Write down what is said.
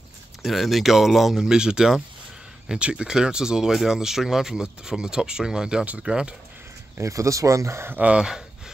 You know, and then go along and measure down and check the clearances all the way down the string line from the top string line down to the ground. And for this one,